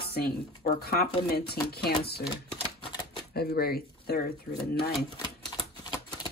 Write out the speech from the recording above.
Or complimenting Cancer, February 3rd through the 9th.